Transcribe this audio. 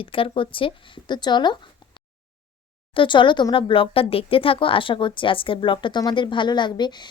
চিৎকার করছে। তো চলো তোমরা ব্লগটা দেখতে থাকো। আশা করছি আজকের ব্লগটা তোমাদের ভালো লাগবে।